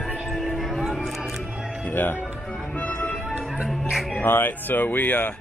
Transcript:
Yeah. All right, so we